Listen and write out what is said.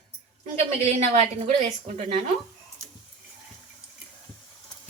ఇంకా మిగిలిన వాటిని కూడా వేసుకుంటున్నాను.